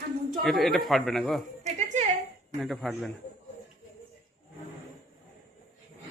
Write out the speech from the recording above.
এটা ফাটবে না গো। ফেটেছে? না, এটা ফাটবে না।